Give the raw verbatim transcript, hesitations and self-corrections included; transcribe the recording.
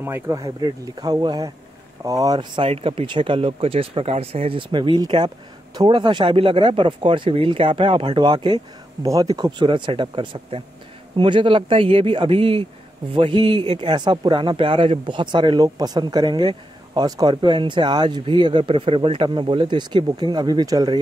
Micro hybrid लिखा हुआ है और साइड का पीछे का लुक कुछ इस प्रकार से है, जिसमें व्हील कैप थोड़ा सा शैबी लग रहा है, पर ऑफ कोर्स ये व्हील कैप है, आप हटवा के बहुत ही खूबसूरत सेटअप कर सकते हैं। तो मुझे तो लगता है ये भी अभी वही एक ऐसा पुराना प्यार है जो बहुत सारे लोग पसंद करेंगे। और स्कॉर्पियो एन से आज भी अगर प्रेफरेबल टर्म में बोले तो इसकी बुकिंग अभी भी चल रही है।